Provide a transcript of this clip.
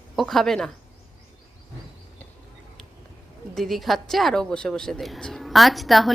ও খাবে না, দিদি খাচ্ছে আর ও বসে বসে দেখছে। আজ তাহলে।